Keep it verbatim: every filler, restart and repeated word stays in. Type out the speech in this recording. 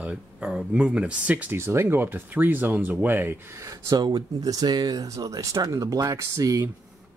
or a movement of sixty, so they can go up to three zones away. So with the, say, so they're starting in the Black Sea.